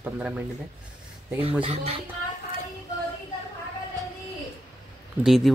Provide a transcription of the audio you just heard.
15 minute में, लेकिन मुझे दीदी।